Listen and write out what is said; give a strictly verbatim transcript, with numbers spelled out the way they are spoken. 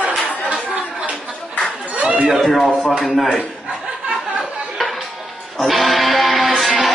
I'll be up here all fucking night. I love you.